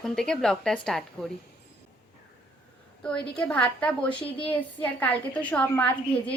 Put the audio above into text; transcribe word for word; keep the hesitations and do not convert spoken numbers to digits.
এখন থেকে ব্লগটা স্টার্ট করি। তো ওইদিকে ভাতটা বসিয়ে দিয়ে এসেছি, আর কালকে তো সব মাছ ভেজে।